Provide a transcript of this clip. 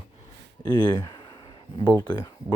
І болти.